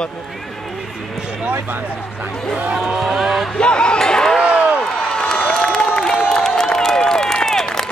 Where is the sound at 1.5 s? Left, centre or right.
Right.